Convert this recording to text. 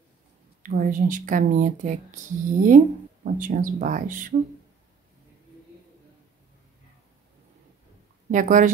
Agora, a gente caminha até aqui, pontinhos baixos. E agora, a